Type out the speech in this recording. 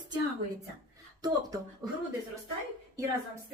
Стягується. Тобто груди зростають і разом з